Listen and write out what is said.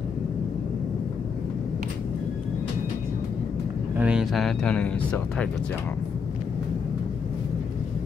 2013、2004，太就这样。